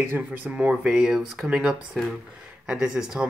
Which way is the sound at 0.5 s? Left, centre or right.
Centre.